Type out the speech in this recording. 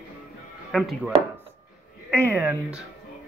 Empty glass. And